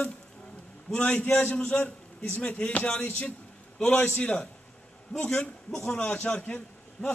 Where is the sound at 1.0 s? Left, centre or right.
Left.